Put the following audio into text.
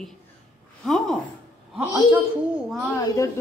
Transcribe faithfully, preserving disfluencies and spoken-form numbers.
हाँ हाँ अच्छा फू, हाँ इधर।